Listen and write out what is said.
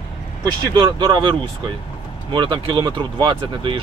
Почти до Рави Руської. Може, там кілометрів 20 не доїжджає.